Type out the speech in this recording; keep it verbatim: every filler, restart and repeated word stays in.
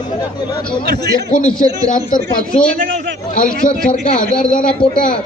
एकोणीसशे त्र्याहत्तर पासून अल्सर सारखा आजार झाला पोटात.